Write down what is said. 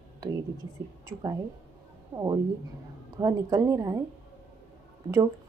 तो ये देखिए सीख चुका है और ये थोड़ा निकल नहीं रहा है। जो।